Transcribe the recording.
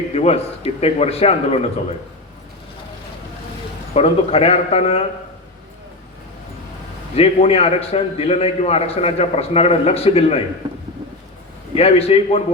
दिवस, कित्येक वर्ष आंदोलनं चालू आहेत, परंतु खऱ्या अर्थानं जे कोणी आरक्षण दिलं नाही किंवा आरक्षणाच्या प्रश्नाकडे लक्ष दिलं नाही, याविषयी कोण.